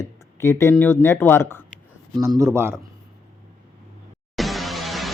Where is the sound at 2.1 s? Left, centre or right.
Centre.